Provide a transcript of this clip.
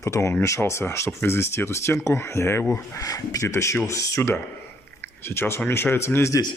Потом он мешался, чтобы возвести эту стенку, я его перетащил сюда. Сейчас он мешается мне здесь.